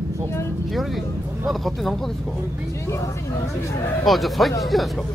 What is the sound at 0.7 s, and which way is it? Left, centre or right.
Speech, centre.